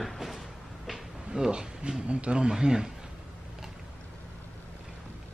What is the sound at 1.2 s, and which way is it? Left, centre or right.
Speech, centre.